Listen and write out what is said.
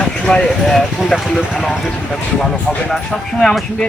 সবসময় কোনটা করলে ভালো হবে, কোনটা করলে ভালো হবে না, সবসময় আমার সঙ্গে।